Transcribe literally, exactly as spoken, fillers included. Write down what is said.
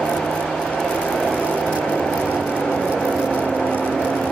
(no speech)